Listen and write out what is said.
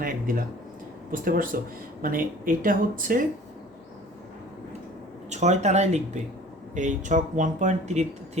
1 দিলা, বুঝতে পারছো? মানে এটা হচ্ছে 6 তারায় লিখবে, এই ছক 1.3।